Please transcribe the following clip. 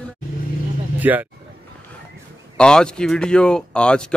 क्या आज की वीडियो, आज का।